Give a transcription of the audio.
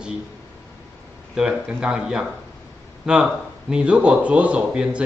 积，对不对？跟刚刚一样。那你如果左手边这